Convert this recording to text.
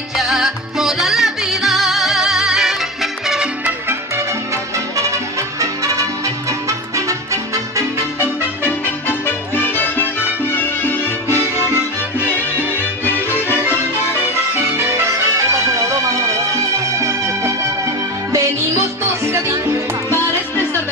Toda la vida. Venimos todos para expresar.